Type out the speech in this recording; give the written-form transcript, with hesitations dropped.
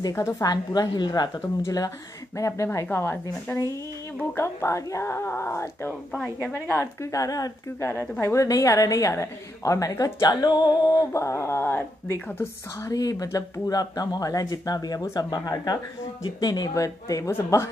देखा तो फ़ैन पूरा हिल रहा था, तो मुझे लगा, मैंने अपने भाई को आवाज़ दी, मैंने कहा नहीं भूकंप आ गया। तो भाई क्या, मैंने कहा अर्थक्वेक आ रहा है, अर्थक्वेक आ रहा है। तो भाई बोले नहीं आ रहा है, नहीं आ रहा है। और मैंने कहा चलो बाहर। देखा तो सारे मतलब पूरा अपना मोहल्ला जितना भी है वो सब बाहर था, जितने नेबर थे वो सब बाहर।